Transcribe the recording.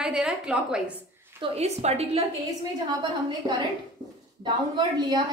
दे रहा है क्लॉकवाइज। तो इस पर्टिकुलर केस में जहां पर हमने करंट डाउनवर्ड लिया है।